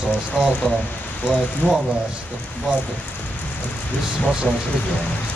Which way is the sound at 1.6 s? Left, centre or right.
Left.